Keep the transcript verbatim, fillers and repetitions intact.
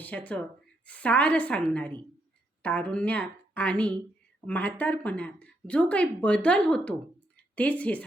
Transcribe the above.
आयुष्याचं सार सांगणारी, तारुण्यात आणि म्हातारपणात जो काही बदल होतो तेच हे.